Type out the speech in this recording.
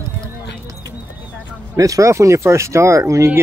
And then just didn't get back on the bike. It's rough when you first start, when you